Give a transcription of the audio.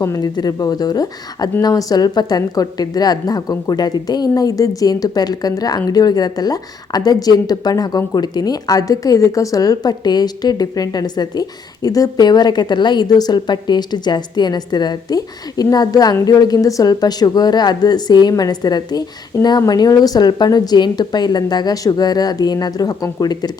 ಬಂದಿದ್ದಿರ್ಬೋದು ಅವರು. ಅದನ್ನ ಒಂದು ಸ್ವಲ್ಪ ತಂದು ಕೊಟ್ಟಿದ್ರೆ ಅದನ್ನ ಹಾಕೊಂಡು ಕುಡಿಯತ್ತಿದ್ದೆ. ಇನ್ನು ಇದು ಜೇನುತುಪ್ಪ ಇರ್ಲಿಕ್ಕಂದ್ರೆ ಅಂಗಡಿ ಒಳಗೆ ಇರತ್ತಲ್ಲ, ಅದೇ ಜೇನುತುಪ್ಪನ ಹಾಕೊಂಡು ಕುಡಿತೀನಿ. ಅದಕ್ಕೆ ಇದಕ್ಕೆ ಸ್ವಲ್ಪ ಟೇಸ್ಟ್ ಡಿಫ್ರೆಂಟ್ ಅನಿಸ್ತೈತಿ. ಇದು ಪೇವರ್ ಆಕೈತಲ್ಲ, ಇದು ಸ್ವಲ್ಪ ಟೇಸ್ಟ್ ಜಾಸ್ತಿ ಅನಿಸ್ತಿರತ್ತಿ. ಇನ್ನು ಅದು ಅಂಗಡಿ ಒಳಗಿಂದ ಸ್ವಲ್ಪ ಶುಗರ್ ಅದು ಸೇಮ್ ಅನಿಸ್ತಿರತ್ತಿ. ಇನ್ನು ಮನೆಯೊಳಗೆ ಸ್ವಲ್ಪನೂ ಜೇನುತುಪ್ಪ ಇಲ್ಲಂದಾಗ ಶುಗರ್ ಅದು ಏನಾದರೂ ಹಾಕೊಂಡು ಕುಡಿತಿರ್ತೀನಿ.